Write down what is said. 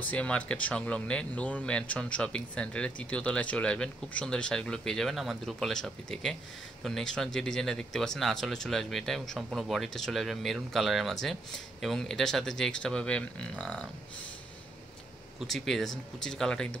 Gausia market সংলগ্নে নূর mansion shopping সেন্টারে তৃতীয় তলায় চলে আসবেন। খুব সুন্দর এই শাড়িগুলো পেয়ে যাবেন আমাদের রূপালয় শপি থেকে। তো নেক্সট ওয়ান যে ডিজাইনটা দেখতে পাচ্ছেন, আঁচলে চলে আসবে এটা এবং সম্পূর্ণ বডিটা চলে আসবে মেরুন কালারের মাঝে। এবং এটার সাথে যে এক্সট্রাভাবে কুচি পেয়ে যাচ্ছেন, কুচির কালারটা কিন্তু